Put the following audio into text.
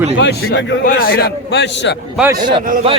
2200, 2200, 2200, 2200।